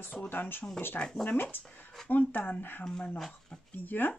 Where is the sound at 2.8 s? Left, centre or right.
Centre.